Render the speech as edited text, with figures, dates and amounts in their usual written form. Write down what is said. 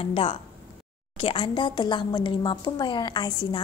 Anda. Okey, anda telah menerima pembayaran i-Sinar.